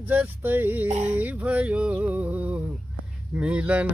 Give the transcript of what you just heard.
जस्तै भयो मिलन।